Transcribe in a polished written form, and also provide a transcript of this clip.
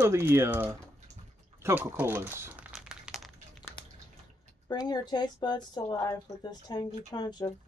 The Coca-Colas. Bring your taste buds to life with this tangy punch of